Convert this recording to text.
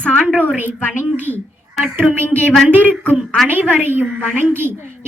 சான்றோரை வணங்கி மற்றும் இங்கே வந்திருக்கும் அனைவரையும் வணங்கி.